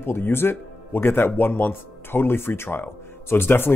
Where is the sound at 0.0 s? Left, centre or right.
Left.